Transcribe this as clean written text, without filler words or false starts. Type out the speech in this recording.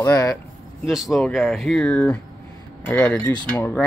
That this little guy here, I got to do some more.